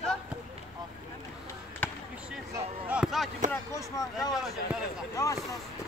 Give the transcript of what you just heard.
Tamam, sakin bırak, koşma. Yavaş. Yavaş.